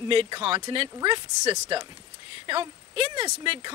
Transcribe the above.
Midcontinent Rift System. Now, in this